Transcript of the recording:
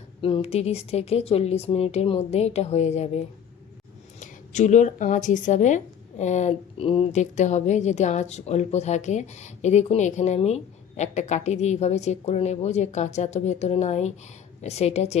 30 থেকে 40 মিনিটের মধ্যে এটা হয়ে যাবে। চুলোর আঁচ হিসাবে দেখতে হবে, যদি আঁচ অল্প থাকে। এ দেখুন, এখানে আমি একটা কাঠি দিয়ে এইভাবে চেক করে নেব যে কাঁচা তো ভেতরে নাই, সেটা চেক।